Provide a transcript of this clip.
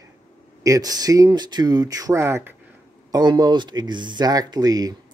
It seems to track almost exactly.